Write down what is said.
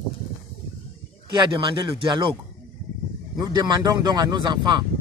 Qui a demandé le dialogue. Nous demandons donc à nos enfants.